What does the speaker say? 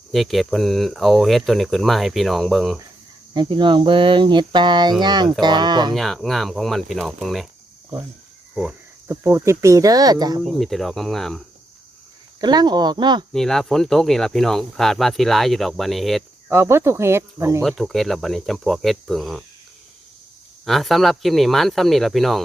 ยายเกดเพิ่นเอาเห็ดตัวนี้ขึ้นมาให้พี่น้องเบิ่ง ให้พี่น้องเบิ่งเห็ดป่าย่างจ้า เพิ่นสะออนความยากงามของมันพี่น้องเบิ่งแน่ ก่อน โอ้ ตะปูติปีเด้อจ้า มีแต่ดอกงาม กำลังออกเนาะ ๆ นี่ละฝนตกนี่ละพี่น้อง คาดว่าสิหลายอยู่ดอกบัดนี้เห็ด ออกเบิดทุกเห็ดบัดนี้ ออกเบิดทุกเห็ดละบัดนี้ จำพวกเห็ดผึ้ง อ่ะ สำหรับคลิปนี้มันส่ำนี้ละพี่น้อง